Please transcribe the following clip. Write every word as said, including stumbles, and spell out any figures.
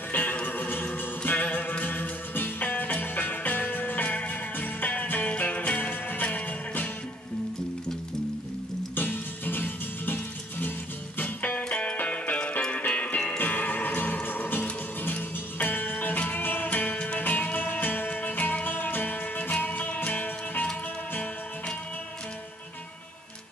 (no speech)